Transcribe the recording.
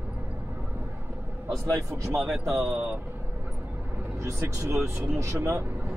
À cela, il faut que je m'arrête à... Je sais que sur mon chemin,